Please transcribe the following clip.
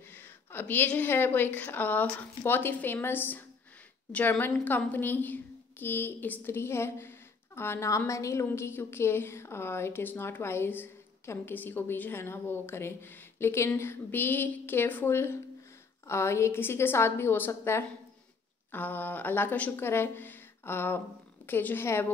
अब ये जो है वो एक बहुत ही famous German company की इस्त्री है। नाम मैं नहीं लूँगी क्योंकि it is not wise कि हम किसी को भी जो है ना वो करें, लेकिन बी केयरफुल, ये किसी के साथ भी हो सकता है। अल्लाह का शुक्र है कि जो है वो।